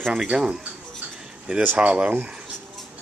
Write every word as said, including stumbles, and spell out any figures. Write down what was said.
On the gun. It is hollow.